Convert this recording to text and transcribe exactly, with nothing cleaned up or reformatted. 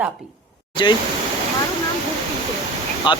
તાપી. જય. મારું નામ ધરતી છે. આપ.